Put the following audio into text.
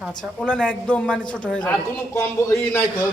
আচ্ছা, ওলান একদম মানে ছোট হয়ে যাবে। আর কোনো কম ই নাই তো।